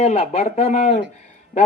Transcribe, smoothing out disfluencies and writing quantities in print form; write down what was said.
ಇಲ್ಲ, ಬಡತನ.